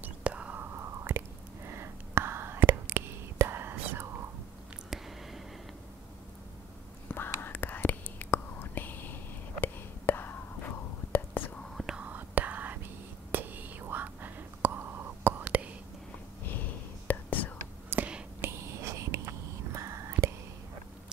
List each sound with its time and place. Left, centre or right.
0.0 s whispering: centre
0.7 s whispering: right
7.1 s whispering: left
11.7 s whispering: centre
12.0 s whispering: right
17.1 s whispering: left
17.8 s whispering: right
18.4 s whispering: right